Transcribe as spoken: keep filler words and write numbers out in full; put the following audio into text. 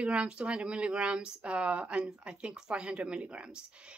Milligrams, two hundred milligrams, uh, and I think five hundred milligrams.